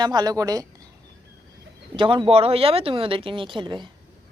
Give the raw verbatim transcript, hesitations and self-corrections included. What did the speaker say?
না ভালো করে। যখন বড় হয়ে যাবে তুমি ওদেরকে নিয়ে খেলবে।